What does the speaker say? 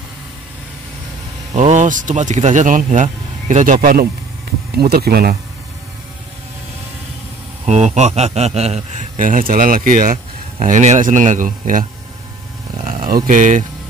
Oh, cuma dikit aja teman ya. Kita coba untuk muter gimana. Oh, ya jalan lagi ya. Nah, ini enak, seneng aku ya. Nah, oke.